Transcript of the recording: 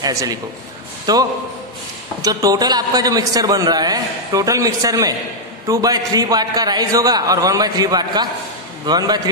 ऐसे लिखो। तो जो टोटल आपका जो मिक्सचर बन रहा है, टोटल मिक्सचर में 2/3 पार्ट का राइस होगा और 1/3 पार्ट का 1/3।